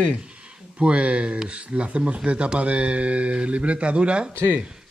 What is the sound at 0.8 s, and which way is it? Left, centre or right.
Speech, right.